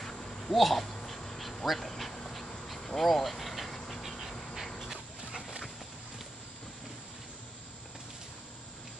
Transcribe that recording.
Whoa, rip it. Roll it.